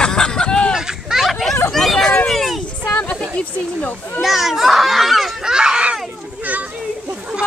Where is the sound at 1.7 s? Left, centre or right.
Centre.